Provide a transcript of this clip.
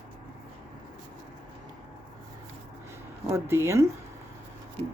Один.